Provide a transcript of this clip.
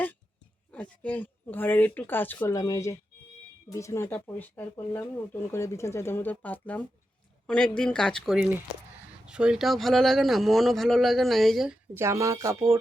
আজকে ঘরের একটু কাজ করলাম, এই যে বিছানাটা পরিষ্কার করলাম, নতুন করে বিছানা চাদর মতো পাতলাম। অনেক দিন কাজ করিনি, শরীরটাও ভালো লাগে না, মনও ভালো লাগে না। এই যে জামা কাপড়।